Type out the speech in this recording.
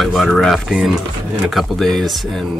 Whitewater rafting in a couple days, and